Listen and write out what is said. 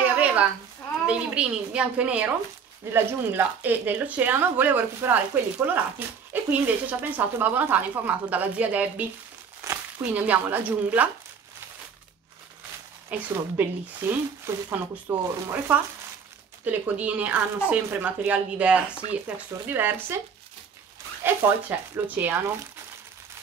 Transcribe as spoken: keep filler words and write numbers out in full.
Aveva dei librini bianco e nero della giungla e dell'oceano, volevo recuperare quelli colorati e qui invece ci ha pensato Babbo Natale in formato dalla zia Debbie. Quindi abbiamo la giungla e sono bellissimi, questi fanno questo rumore qua, tutte le codine hanno sempre materiali diversi e texture diverse, e poi c'è l'oceano.